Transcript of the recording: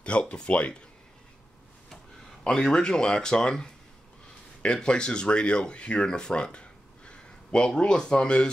To help the flight. On the original Axxon, it places radio here in the front. Well, rule of thumb is